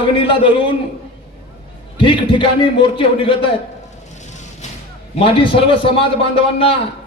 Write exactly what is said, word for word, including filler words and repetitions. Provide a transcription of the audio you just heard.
मागणीला धरून ठिकठिकाणी मोर्चे निघत आहेत. माझी सर्व समाज बांधवांना.